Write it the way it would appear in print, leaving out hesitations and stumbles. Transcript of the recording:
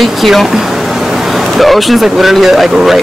Cute. The ocean's like literally like right